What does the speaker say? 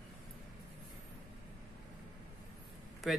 Pwede.